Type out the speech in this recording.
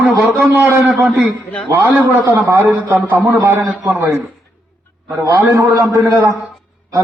వర్గం వాడైనటువంటి వాళ్ళు కూడా తన భార్యని, తన తమ్ముని భార్యను ఎత్తుకొని పోయిండు. మరి వాళ్ళని కూడా చంపిండు కదా.